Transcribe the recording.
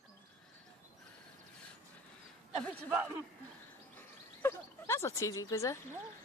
I've reached the bottom. That's not too deep, is it? No.